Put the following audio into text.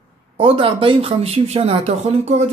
עוד 40-50 שנה אתה יכול למכור את זה.